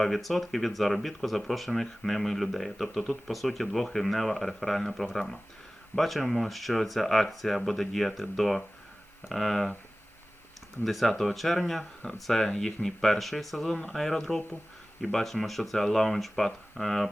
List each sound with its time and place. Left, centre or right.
0.0 s speech: centre
10.8 s speech: centre
13.7 s speech: left
13.9 s speech: centre